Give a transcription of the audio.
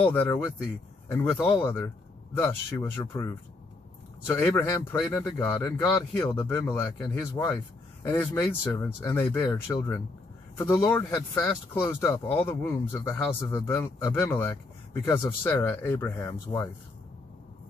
All that are with thee, and with all other. Thus she was reproved. So Abraham prayed unto God, and God healed Abimelech and his wife, and his maidservants, and they bare children. For the Lord had fast closed up all the wombs of the house of Abimelech because of Sarah, Abraham's wife.